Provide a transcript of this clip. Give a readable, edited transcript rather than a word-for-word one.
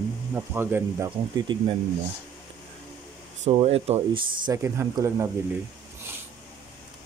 Napakaganda kung titignan mo. So, ito is second hand ko lang nabili.